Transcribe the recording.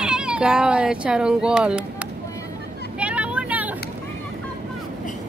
Acaba de echar un gol. 0-1.